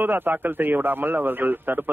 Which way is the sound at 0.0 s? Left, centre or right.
Right.